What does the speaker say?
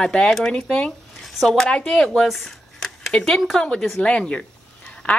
Bag or anything. So what I did was, it didn't come with this lanyard. I